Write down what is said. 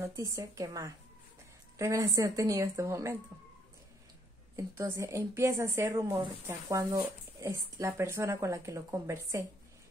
Noticia que más revelación ha tenido en estos momentos. Entonces empieza a ser rumor ya cuando es la persona con la que lo conversé.